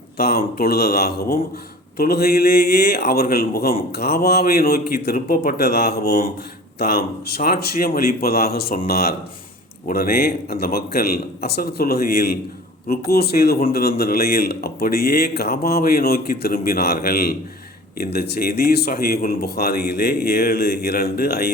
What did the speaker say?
தாம் தொழுததாகவும் தொழுகையிலேயே அவர்கள் முகம் காபாவை நோக்கி திருப்பப்பட்டதாகவும் தாம் சாட்சியம் அளிப்பதாக சொன்னார். உடனே அந்த மக்கள் அசர் தொழுகையில் ருக்கு செய்து கொண்டிருந்த நிலையில் அப்படியே காபாவை நோக்கி திரும்பினார்கள். இந்த செய்தி ஸஹீஹுல் புகாரியிலே 725.